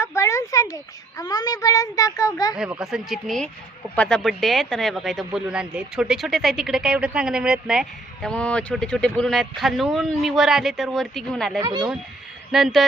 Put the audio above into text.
Balloon आणले mummy, balloon दाखव ग. हे बघा, संचितनी पप्पाचा बड्डे आहे, तर हे बघा इथं बलून आणले. छोटे छोटेच आहे, तिकडे काय एवढं चांगलं मिळत नाही, त्यामुळं छोटे छोटे बलून आहेत. खालून मी वर आले तर वरती घेऊन आले बलून नंतर.